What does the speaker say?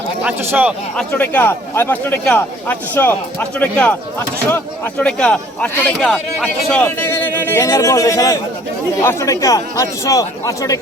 800, 800 টাকা, আর 500 টাকা, 800, 800 টাকা, 800, 800 টাকা, 800 টাকা, 800 ডেঙ্গার বল 800 টাকা, 800, 800 টাকা।